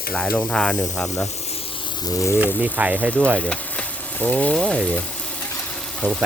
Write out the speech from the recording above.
หลายโรงทานอยู่ครับเนาะ นี่มีไข่ให้ด้วยเดี๋ยว โอ้ยเดี๋ยว สงสัย